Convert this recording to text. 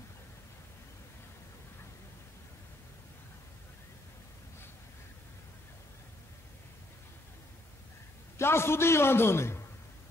ત્યાં સુધી વાંધો નહીં.